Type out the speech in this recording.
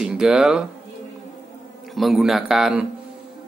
Single menggunakan.